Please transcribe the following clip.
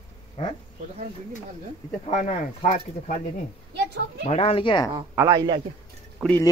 हाँ? इते खाना खा, किते खा ले नि। भडाल क्या? आला इला क्या? कुड़ी ले।